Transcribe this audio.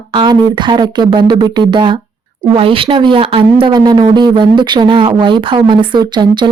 ಆ ನಿರ್ಧಾರಕ್ಕೆ ಬಂದು ಬಿಟ್ಟಿದ್ದ. ವೈಷ್ಣವಿಯ ಅಂದವನ್ನ ನೋಡಿ ಒಂದು ಕ್ಷಣ ವೈಭವ್ ಮನಸ್ಸು ಚಂಚಲ.